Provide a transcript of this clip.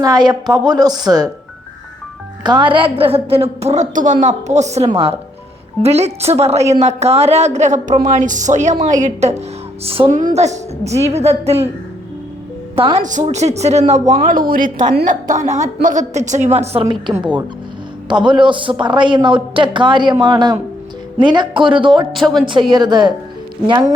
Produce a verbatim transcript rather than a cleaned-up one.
ആയ പൗലോസ് കാരാഗ്രഹത്തിന് പുറത്തു വന്ന അപ്പോസ്തലന്മാർ വിളിച്ചു പറയുന്ന, കാരാഗ്രഹ പ്രമാണി സ്വയമായിട്ട് സ്വന്തം ജീവിതത്തിൽ താൻ സൂക്ഷിച്ചിരുന്ന വാളൂരി തന്നെത്താൻ ആത്മഹത്യ ചെയ്യുവാൻ ശ്രമിക്കുമ്പോൾ പൗലോസ് പറയുന്ന ഒറ്റ കാര്യമാണ്, നിനക്കൊരു ദോഷവും ചെയ്യരുത്, ഞങ്ങൾ.